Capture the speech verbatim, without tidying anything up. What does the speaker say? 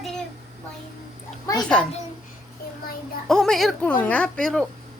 May, may Nasaan? din si Maida. Oh, may aircon nga, pero.